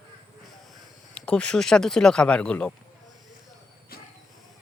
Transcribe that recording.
খুব সুস্বাদু ছিল খাবারগুলো।